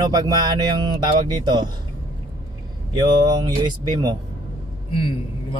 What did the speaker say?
Pag maano yung tawag dito, yung USB mo.